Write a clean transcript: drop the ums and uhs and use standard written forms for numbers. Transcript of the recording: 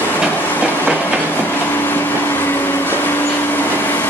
(no speech)